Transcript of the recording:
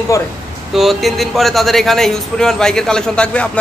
পরে। তো 3 দিন পরে তাদের এখানে হিউজ পরিমাণ বাইকের কালেকশন থাকবে। আপনার।